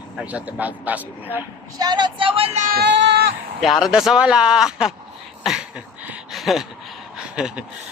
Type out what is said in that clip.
Ay, sa taas. Shout out sa wala! Yara da sa wala.